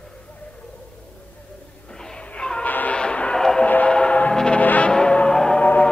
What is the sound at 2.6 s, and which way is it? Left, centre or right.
Music, left.